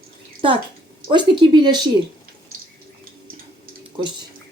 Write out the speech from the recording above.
Так, ось такі біляші. Ось.